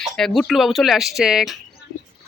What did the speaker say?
গুটলু বাবু চলে আসছে।